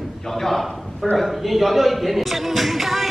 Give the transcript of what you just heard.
咬掉了。不是，已经咬掉一点点。